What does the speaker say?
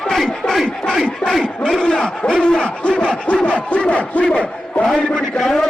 Tie tie tie tie வருகுதா வருகுதா. Super super super super. Thalipatti.